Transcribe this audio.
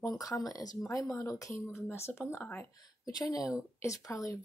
One comment is my model came with a mess up on the eye, which I know is probably a